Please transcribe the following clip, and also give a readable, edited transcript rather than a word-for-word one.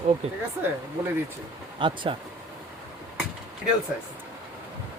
ঠিক আছে, বলে দিচ্ছি। Middle size.